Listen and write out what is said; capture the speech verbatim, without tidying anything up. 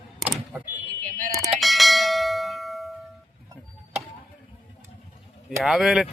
యాభై వేలు.